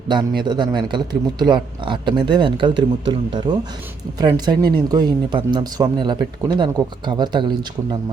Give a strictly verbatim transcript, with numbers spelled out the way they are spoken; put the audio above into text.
దాని మీద దాని వెనకాల త్రిమూర్తులు, అట్ట మీదే వెనకాల త్రిమూర్తులు ఉంటారు. ఫ్రంట్ సైడ్ నేను ఇదిగో ఈయన్ని పద్మనాభ స్వామిని ఎలా పెట్టుకుని దానికి ఒక కవర్ తగిలించుకున్నాను.